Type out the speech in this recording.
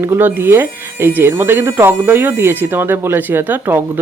গুলো দিয়ে, এই যে এর মধ্যে কিন্তু টক দইও দিয়েছি, তোমাদের বলেছি হয়তো, টক।